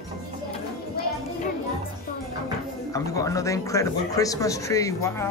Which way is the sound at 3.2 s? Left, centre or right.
Centre.